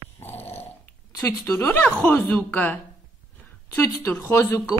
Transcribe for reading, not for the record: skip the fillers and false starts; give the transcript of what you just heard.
Ցույց տուր, ուր է խոզուկը։ Ցույց տուր, խոզուկը։